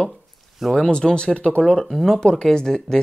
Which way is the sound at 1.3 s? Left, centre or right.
Left.